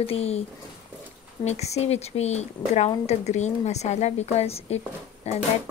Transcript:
The mixie which we ground the green masala, because it that